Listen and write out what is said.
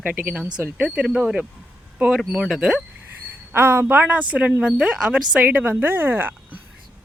கட்டிக்கணும்னு சொல்லிட்டு திரும்ப ஒரு போர் மூடுது. பாணாசுரன் வந்து அவர் சைடு வந்து.